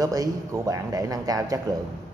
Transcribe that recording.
Góp ý của bạn để nâng cao chất lượng.